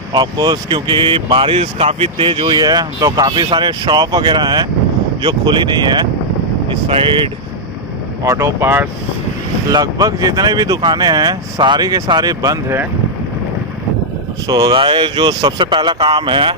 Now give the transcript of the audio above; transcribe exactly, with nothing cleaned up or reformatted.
Of course क्योंकि बारिश काफ़ी तेज़ हुई है तो काफ़ी सारे शॉप वगैरह हैं जो खुली नहीं है। इस side auto parts, लगभग जितने भी दुकानें हैं सारी के सारे बंद हैं। सो गाइस जो सबसे पहला काम है।